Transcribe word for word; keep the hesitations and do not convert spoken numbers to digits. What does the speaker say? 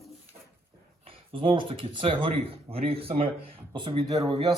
Знову ж таки, це горіх. Горіх саме по собі дерево в'язке.